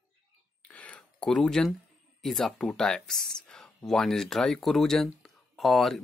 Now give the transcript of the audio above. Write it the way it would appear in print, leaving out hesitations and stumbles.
Corrosion is of two types. One is dry corrosion or